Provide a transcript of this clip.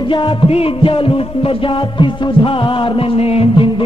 जाती जलूस में जाती सुधारने।